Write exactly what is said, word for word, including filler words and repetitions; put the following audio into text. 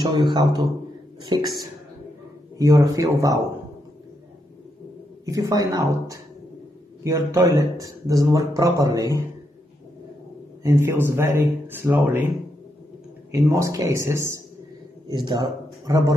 Show you how to fix your fill valve. If you find out your toilet doesn't work properly and fills very slowly, in most cases is the rubber.